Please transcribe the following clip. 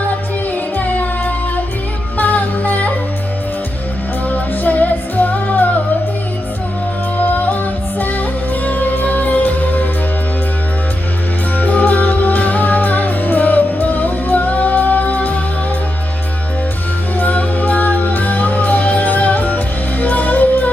Очі не дрімали, а вже сходить сонце.